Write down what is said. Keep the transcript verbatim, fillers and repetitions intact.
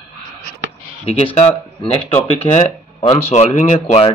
देखिए इसका next topic है on solving a quadratic.